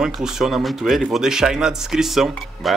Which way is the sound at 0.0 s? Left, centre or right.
Centre.